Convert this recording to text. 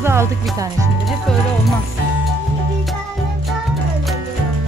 Aldık bir tane şimdi. Hep öyle olmaz. Bir tane daha.